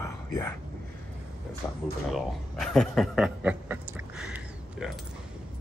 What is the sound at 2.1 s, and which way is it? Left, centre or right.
Chuckle, centre.